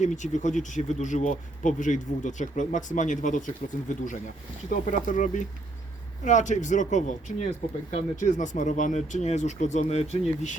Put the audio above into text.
I ci wychodzi, czy się wydłużyło powyżej 2 do 3%, maksymalnie 2 do 3% wydłużenia. Czy to operator robi? Raczej wzrokowo. Czy nie jest popękany, czy jest nasmarowany, czy nie jest uszkodzony, czy nie wisi.